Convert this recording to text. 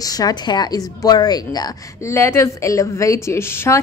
Short hair is boring. Let us elevate your short